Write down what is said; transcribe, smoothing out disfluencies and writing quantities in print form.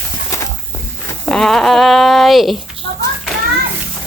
ไป